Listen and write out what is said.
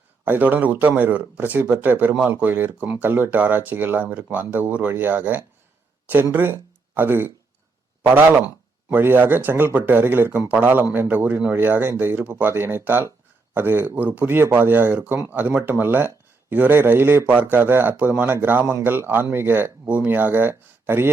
அதைத் தொடர்ந்து உத்தமேரூர் பிரசித்தி பெற்ற பெருமாள் கோயில் இருக்கும், கல்வெட்டு ஆராய்ச்சிகள் எல்லாம் இருக்கும் அந்த ஊர் வழியாக சென்று அது படாளம் வழியாக செங்கல்பட்டு அருகில் இருக்கும் படாளம் என்ற ஊரின் வழியாக இந்த இருப்பு பாதை இணைத்தால் அது ஒரு புதிய பாதையாக இருக்கும். அது மட்டுமல்ல, இதுவரை ரயிலே பார்க்காத அற்புதமான கிராமங்கள், ஆன்மீக பூமியாக நிறைய.